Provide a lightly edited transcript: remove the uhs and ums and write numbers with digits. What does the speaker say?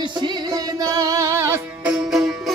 نشین است.